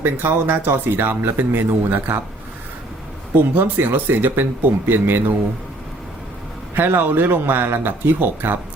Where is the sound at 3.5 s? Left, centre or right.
Right.